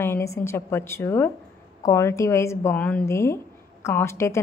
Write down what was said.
Mayonnaise అని చెప్పొచ్చు. Quality wise బాగుంది. కాస్ట్ అయితే.